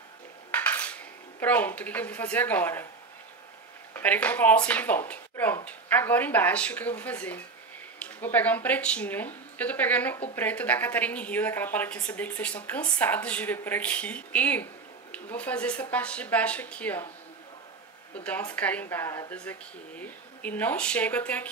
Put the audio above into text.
Pronto, o que que eu vou fazer agora? Peraí que eu vou colar o cílio e volto. Pronto, agora embaixo, o que eu vou fazer? Vou pegar um pretinho. Eu tô pegando o preto da Catharine Hill, daquela paletinha CD que vocês estão cansados de ver por aqui. E vou fazer essa parte de baixo aqui, ó. Vou dar umas carimbadas aqui. E não chego até aqui.